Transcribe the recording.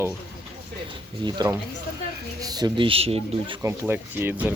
Вітром. Сюди ще йдуть в комплекті.